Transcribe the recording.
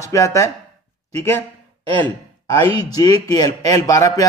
पे आता है, ठीक है। L I J K L, L 12 पे।